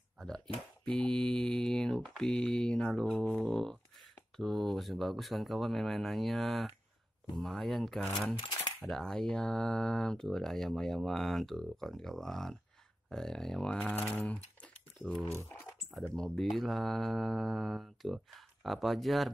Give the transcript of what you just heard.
Ada Ipin, Upin, halo. Tuh, masih bagus kan kawan main-mainannya. Lumayan kan. Ada ayam, tuh ada ayam-ayaman tuh kawan-kawan. Ada ayam-ayaman. Tuh, ada mobilan, tuh. Apa aja?